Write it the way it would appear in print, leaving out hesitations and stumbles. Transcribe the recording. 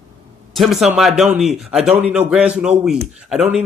Tell me something I don't need. I don't need no grass with no weed. I don't need